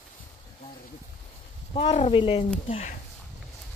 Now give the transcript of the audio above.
Parvi lentää.